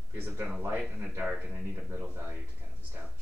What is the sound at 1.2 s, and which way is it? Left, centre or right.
Speech, centre.